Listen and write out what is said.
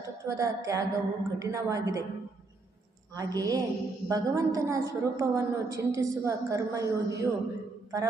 ಕರ್ತೃತ್ವದ ತ್ಯಾಗವು ಕಠಿಣವಾಗಿದೆ. ಹಾಗೆಯೇ ಭಗವಂತನ ಸ್ವರೂಪವನ್ನು ಚಿಂತಿಸುವ ಕರ್ಮಯೋಗಿಯು.